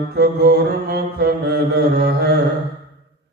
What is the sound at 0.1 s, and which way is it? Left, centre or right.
Mantra, right.